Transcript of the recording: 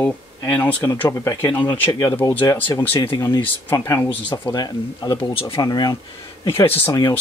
And I'm just going to drop it back in. I'm going to check the other boards out, see if I can see anything on these front panels and stuff like that, and other boards that are floating around, in case there's something else.